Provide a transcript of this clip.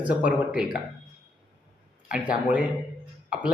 परवडेल का? आणि त्यामुळे आपला.